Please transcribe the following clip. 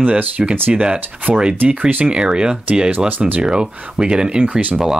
This, you can see that for a decreasing area, dA is less than 0, we get an increase in velocity.